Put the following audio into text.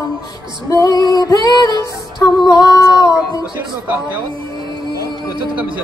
'Cause maybe this time I'll be just fine.